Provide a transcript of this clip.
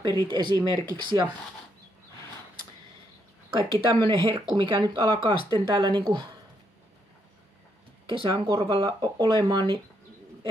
Perit esimerkiksi ja kaikki tämmönen herkku, mikä nyt alkaa sitten täällä niinku kesän korvalla olemaan, niin.